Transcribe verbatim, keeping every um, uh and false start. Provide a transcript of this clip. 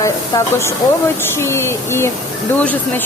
Також овочі і дуже смачні.